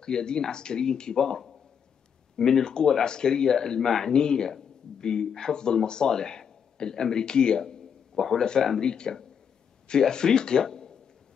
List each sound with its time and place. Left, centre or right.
0.0 s speech: left
2.4 s speech: left
4.1 s speech: left
8.8 s speech: left
10.6 s a sound: centre